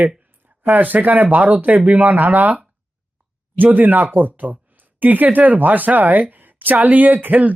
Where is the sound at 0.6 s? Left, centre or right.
Right.